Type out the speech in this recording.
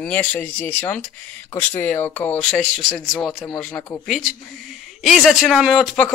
Nie 60, kosztuje około 600 zł, można kupić. I zaczynamy od.